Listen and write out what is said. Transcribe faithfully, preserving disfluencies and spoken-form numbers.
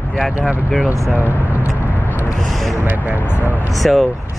Yeah, I don't have a girl, so I just stay with my parents. So So.